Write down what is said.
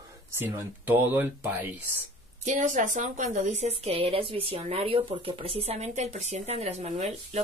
sino en todo el país. Tienes razón cuando dices que eres visionario, porque precisamente el presidente Andrés Manuel